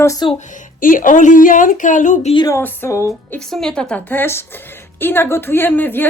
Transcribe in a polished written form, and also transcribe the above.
Rosół i Olijanka lubi rosół. I w sumie tata też. I nagotujemy wiele.